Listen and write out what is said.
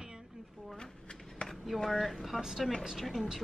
And pour your pasta mixture into